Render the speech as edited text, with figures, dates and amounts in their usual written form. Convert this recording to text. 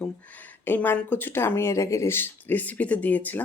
এই মানকচুটা আমি এর আগে রেসিপিতে দিয়েছিলাম।